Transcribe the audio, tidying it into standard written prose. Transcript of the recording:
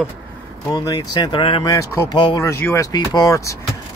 Underneath center armrest, cup holders, USB ports.